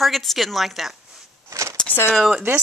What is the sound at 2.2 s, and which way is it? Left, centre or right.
Speech, centre.